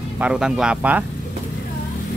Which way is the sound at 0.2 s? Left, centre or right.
Centre.